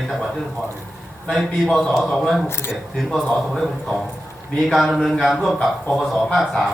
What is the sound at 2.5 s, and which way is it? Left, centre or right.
Speech, left.